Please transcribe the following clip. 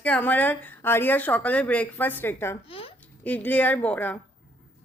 আমার আর আরিয়ার সকালের ব্রেকফাস্ট এটা, ইডলি আর বড়া।